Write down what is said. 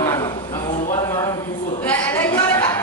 Nang luar malah dhuwur. Lah iya, Pak.